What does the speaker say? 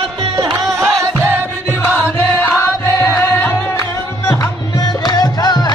ऐसे भी दीवाने आते हैं। हमने देखा।